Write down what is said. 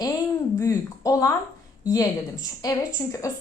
En büyük olan Y dedim. Evet, çünkü öz